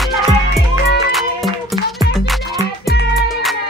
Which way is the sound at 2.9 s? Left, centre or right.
Left.